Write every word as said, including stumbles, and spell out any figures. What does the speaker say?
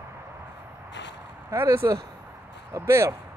That is a, a bell.